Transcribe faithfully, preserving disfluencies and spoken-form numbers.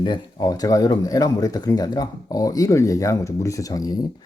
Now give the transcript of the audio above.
어, 제가 여러분 에라 모르겠다 그런 게 아니라 어, 이를 얘기하는 거죠. 무리수 정의.